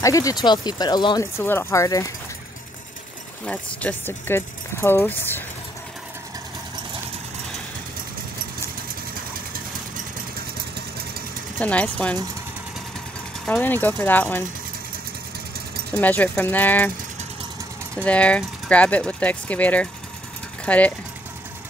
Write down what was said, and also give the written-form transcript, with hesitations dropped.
I could do 12 feet, but alone it's a little harder. That's just a good post. It's a nice one. Probably gonna go for that one. So measure it from there to there, grab it with the excavator, cut it.